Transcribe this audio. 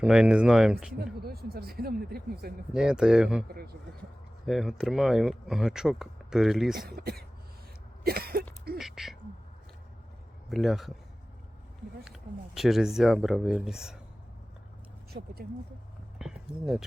Навіть не знаємо. Стій над водою, що він зараз там не тріпнувся і не Ні, та я його тримаю, гачок переліз. Бляха. Давай щось поможе. Через зябра виліз. Що, потягнути? Ні,